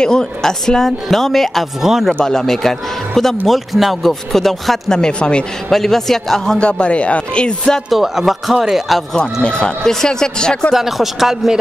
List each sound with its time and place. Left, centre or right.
0.0 s a woman's voice: centre
1.8 s speech: centre
2.1 s a woman's voice: centre
4.9 s a woman's voice: centre
5.7 s a woman's voice: centre
6.6 s speech: left
7.9 s speech: centre
9.1 s a woman's voice: centre
10.7 s speech: centre